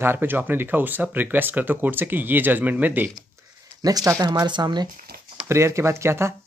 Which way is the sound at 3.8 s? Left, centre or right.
Right.